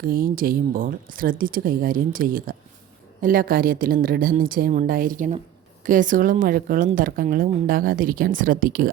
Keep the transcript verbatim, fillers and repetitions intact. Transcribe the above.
ചെയ്യുമ്പോൾ ശ്രദ്ധിച്ച് കൈകാര്യം ചെയ്യുക. എല്ലാ കാര്യത്തിലും ദൃഢനിശ്ചയമുണ്ടായിരിക്കണം. കേസുകളും വഴക്കുകളും തർക്കങ്ങളും ഉണ്ടാകാതിരിക്കാൻ ശ്രദ്ധിക്കുക.